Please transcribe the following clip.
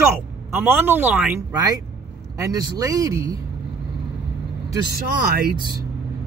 So, I'm on the line, right? And this lady decides